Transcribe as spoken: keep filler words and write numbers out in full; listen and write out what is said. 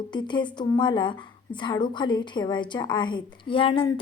तिथेच तुम्हाला झाडूखाली ठेवायच्या आहेत. यानंतर.